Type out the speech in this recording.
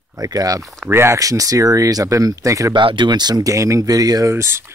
Like a reaction series. I've been thinking about doing some gaming videos.